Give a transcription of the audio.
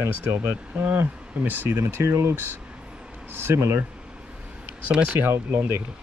Stainless steel, but let me see, the material looks similar. So let's see how long they